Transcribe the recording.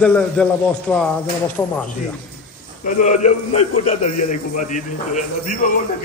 Della vostra mantida. Sì. Ma non l'abbiamo mai portata via dai combattimenti, è la prima volta che